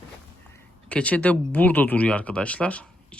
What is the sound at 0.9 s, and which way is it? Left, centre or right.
Speech, centre.